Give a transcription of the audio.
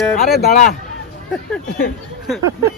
আরে দাঁড়া।